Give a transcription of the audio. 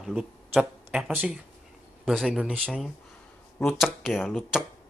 Lucet, apa sih bahasa Indonesianya? Lucek ya, lucek.